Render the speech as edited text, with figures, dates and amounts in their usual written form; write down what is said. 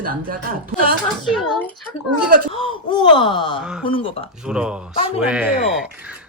남자가 우리가 우와 보는 거 봐. 이소라 빨리 안 돼요.